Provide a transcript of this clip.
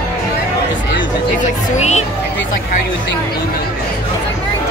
It just is. Is it sweet? It tastes like how you would think blue milk is.